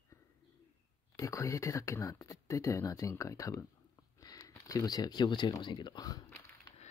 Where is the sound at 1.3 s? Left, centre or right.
Left.